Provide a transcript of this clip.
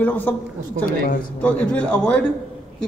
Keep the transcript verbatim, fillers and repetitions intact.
वो सब चलेगा। तो it will avoid. कि।